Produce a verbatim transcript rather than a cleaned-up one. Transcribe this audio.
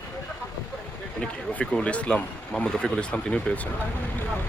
উনি কি রফিকুল ইসলাম, মোহাম্মদ রফিকুল ইসলাম, তিনিও পেয়েছেন।